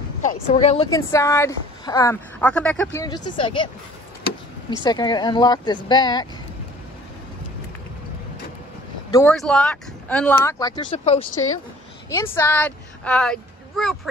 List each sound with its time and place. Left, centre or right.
0.2 s speech: left
4.8 s speech: centre
9.1 s speech: centre
12.1 s speech: centre